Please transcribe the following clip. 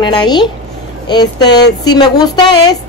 Ahí. Si me gusta.